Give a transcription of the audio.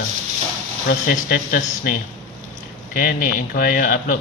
Proses status ni. Okey, ni inquire upload.